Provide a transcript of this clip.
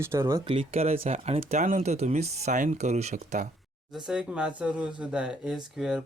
रजिस्टरवर क्लिक करायचं आहे आणि त्यानंतर तुम्ही साईन करू शकता. जसं एक मॅथचा रूल सुद्धा आहे, ए स्क्वेअर.